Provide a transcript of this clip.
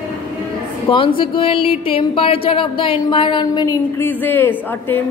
Consequently, temperature of the environment increases. R.